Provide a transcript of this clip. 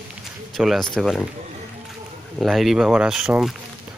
চলে আসতে পারেন। লাহিড়ী বাবার আশ্রম।